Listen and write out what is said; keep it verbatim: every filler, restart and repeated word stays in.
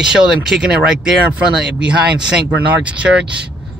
Show them kicking it right there in front of, behind Saint Bernard's Church.